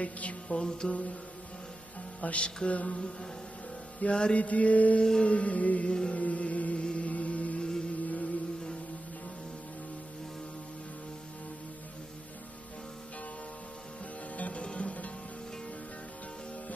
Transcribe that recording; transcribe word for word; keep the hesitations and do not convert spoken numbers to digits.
Oldu aşkım yar diye.